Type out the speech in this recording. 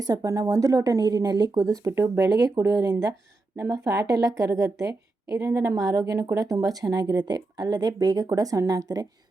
ಸೊಪ್ಪನ್ನು ಒಂದು ಲೋಟ ನೀರಿನಲ್ಲಿ ಕುದಿಸ್ಬಿಟ್ಟು ಬೆಳಗ್ಗೆ ಕುಡಿಯೋದ್ರಿಂದ ನಮ್ಮ ಫ್ಯಾಟೆಲ್ಲ ಕರಗುತ್ತೆ. ಇದರಿಂದ ನಮ್ಮ ಆರೋಗ್ಯನೂ ಕೂಡ ತುಂಬ ಚೆನ್ನಾಗಿರುತ್ತೆ. ಅಲ್ಲದೆ ಬೇಗ ಕೂಡ ಸಣ್ಣ ಆಗ್ತಾರೆ.